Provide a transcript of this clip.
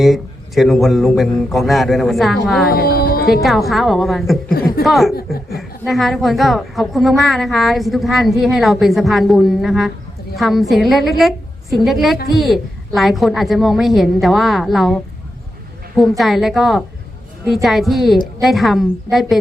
เชิญลุงพลลุงเป็นกองหน้าด้วยนะวันนี้ สร้างว่าเนี่ยเด็กก้าวขาออกมาบัน ก็ นะคะ ทุกคนก็ขอบคุณมากๆนะคะ FC ทุกท่านที่ให้เราเป็นสะพานบุญนะคะทำสิ่งเล็กๆสิ่งเล็ก ๆ ที่หลายคนอาจจะมองไม่เห็น แต่ว่าเรา ภูมิใจและก็ ดีใจที่ได้ทำได้เป็น